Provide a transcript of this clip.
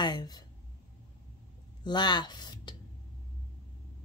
Laughed.